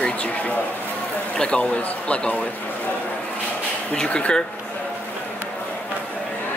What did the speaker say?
Great sushi. Like always, like always. Would you concur?